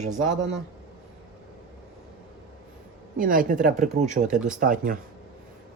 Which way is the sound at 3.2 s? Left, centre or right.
Right.